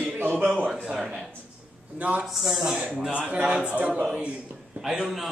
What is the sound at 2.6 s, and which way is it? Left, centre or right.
A man's voice, centre.